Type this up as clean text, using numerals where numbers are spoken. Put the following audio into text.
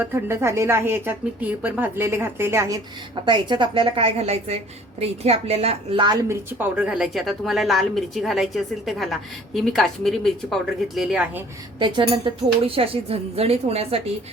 थंड झालेलं आहे. याच्यात मी तीळ पण भाजलेले घातलेले आहेत. आता याच्यात आपल्याला काय घालायचं आहे, तर इथे आपल्याला लाल मिरची पावडर घालायची. आता तुम्हाला लाल मिरची घालायची असेल तर घाला. ही मी काश्मीरी मिरची पावडर घेतलेली आहे. त्याच्यानंतर थोडीशी अशी झणझणीत होण्यासाठी.